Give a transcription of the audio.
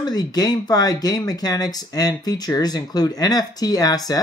Some of the GameFi game mechanics and features include NFT assets.